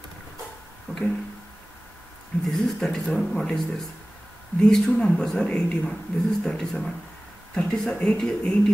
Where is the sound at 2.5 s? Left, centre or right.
Centre.